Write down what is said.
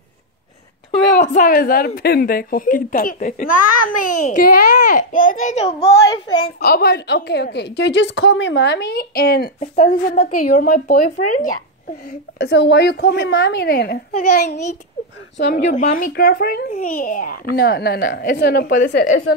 No me vas a besar, pendejo. Quítate. Mami. ¿Qué? Yo soy tu boyfriend. Oh, but okay. You just call me mommy and estás diciendo que you're my boyfriend? Yeah. So why you call me mommy then? Because I need to. So I'm your mommy girlfriend? Yeah. No, no, no. Eso no puede ser. Eso.